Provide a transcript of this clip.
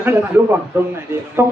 ให้เดี๋ยวถ่ายรูปก่อน ตรงไหนดี ตรง